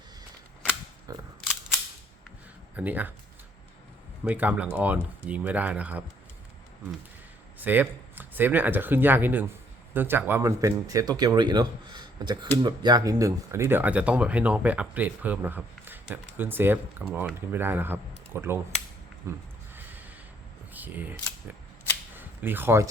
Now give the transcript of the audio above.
อันนี้อะ ไม่กำหลัง on ยิงไม่ได้นะครับ Safe เนี่ยอาจจะขึ้นยากนิดนึง เนื่องจากว่ามันเป็น safe โตเกียวโมริเนาะมันจะขึ้นแบบยากนิดนึง อันนี้เดี๋ยวอาจจะต้องแบบให้น้องไปอัปเกรดเพิ่มนะครับเนี่ยขึ้น safe กำ on ขึ้นไม่ได้นะครับ กดลง โอเค recoil.